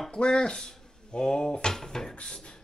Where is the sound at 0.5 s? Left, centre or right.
Centre.